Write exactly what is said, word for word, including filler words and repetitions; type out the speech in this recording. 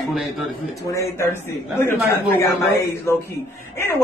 twenty-eight thirty-six. twenty-eight thirty-six. Look at That's a nice little trying to figure out my window. age, low key. Anyway.